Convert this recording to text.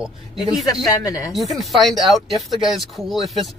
If he's a feminist. You can find out if the guy's cool if his